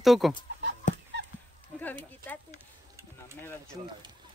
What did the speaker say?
Tuco. Una mera chunga.